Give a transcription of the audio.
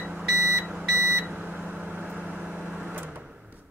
(no speech)